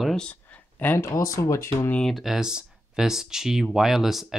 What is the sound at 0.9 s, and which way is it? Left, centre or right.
Speech, left.